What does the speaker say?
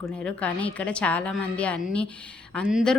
కానీ ఇక్కడ చాలామంది అందరూ.